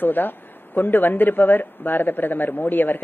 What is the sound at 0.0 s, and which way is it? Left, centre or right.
Speech, left.